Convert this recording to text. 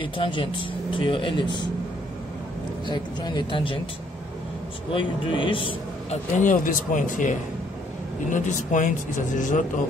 A tangent to your ellipse, like drawing a tangent. So what you do is, at any of these points here, you know this point is as a result of